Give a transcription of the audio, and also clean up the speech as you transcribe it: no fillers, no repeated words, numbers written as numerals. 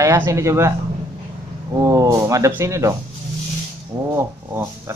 Ya sini coba. Oh, madep sini dong. Oh.